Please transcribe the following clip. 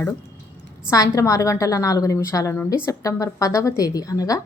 సాయంత్రం 6:04 నుండి సెప్టెంబర్ 10వ తేదీ అనగా.